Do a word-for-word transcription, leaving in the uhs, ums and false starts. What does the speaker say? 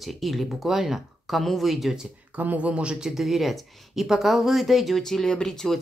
Или буквально, кому вы идете, кому вы можете доверять. И пока вы дойдете или обретете.